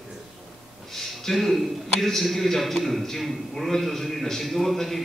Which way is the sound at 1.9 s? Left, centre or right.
Centre.